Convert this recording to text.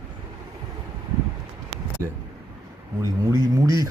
মুড়ি মুড়ি মুড়ি।